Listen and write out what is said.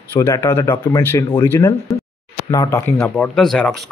So that are the documents in original. Now talking about the Xerox.